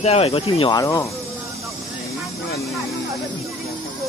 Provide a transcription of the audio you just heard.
Sẽ phải có chim nhỏ đúng không?